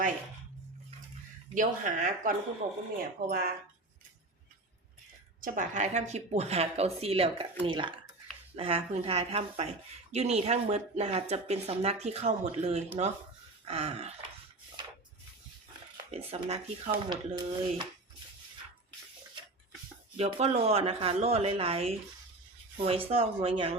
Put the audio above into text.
ว้ เดี๋ยวหาก่อนคุณพ่อคุณแม่เพราะว่า ฉบับทายทำคลิปปูหาเกาซีแล้วกับนี่ล่ะ นะคะเพิ่งทายทำไปอยู่นี่ทั้งหมดนะคะ จะเป็นสำนักที่เข้าหมดเลยเนาะ เป็นสำนักที่เข้าหมดเลย เดี๋ยวก็รอนะคะรอหลายๆ หวยซ่องหวยหยัง